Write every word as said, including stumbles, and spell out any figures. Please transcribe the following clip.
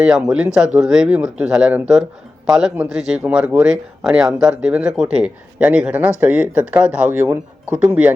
या मुलींचा दुर्दैवी मृत्यू झाल्यानंतर पालकमंत्री जयकुमार गोरे आणि आमदार देवेंद्र कोठे यांनी घटनास्थळी तत्काळ धाव घेऊन कुटुंबियांची.